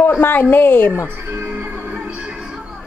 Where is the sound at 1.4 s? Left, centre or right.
Right.